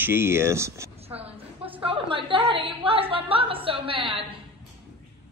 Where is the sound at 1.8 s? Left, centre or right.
Centre.